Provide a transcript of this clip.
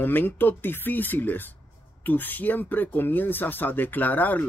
Momentos difíciles, tú siempre comienzas a declarar.